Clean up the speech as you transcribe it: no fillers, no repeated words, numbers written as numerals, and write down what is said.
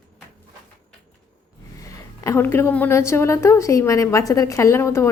এখন কীরকম মনে হচ্ছে বলো তো, সেই মানে বাচ্চাদের খেলনার মতো।